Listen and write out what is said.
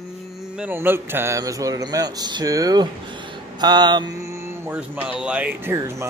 Mental note time is what it amounts to. Where's my light? Here's my